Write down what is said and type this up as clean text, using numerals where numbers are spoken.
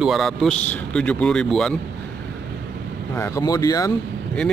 270 ribuan. Nah, kemudian ini